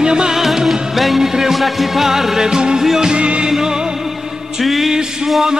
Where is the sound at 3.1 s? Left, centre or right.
Right.